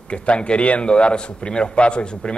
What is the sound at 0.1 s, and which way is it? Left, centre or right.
A man's voice, left.